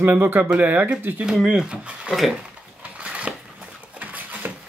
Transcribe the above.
Mein Vokabular hergibt, ich gebe mir Mühe. Okay.